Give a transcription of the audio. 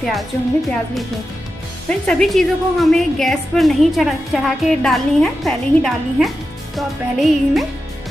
प्याज जो हमने प्याज ली थी। फ्रेंड्स, सभी चीज़ों को हमें गैस पर नहीं चढ़ा के डालनी है, पहले ही डालनी है। तो आप पहले ही इनमें।